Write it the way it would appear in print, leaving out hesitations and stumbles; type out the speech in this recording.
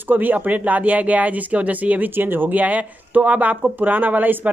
इसको भी अपडेट ला दिया गया है, जिसकी वजह से ये भी चेंज हो गया है। तो अब आपको पुराना वाला इस पर।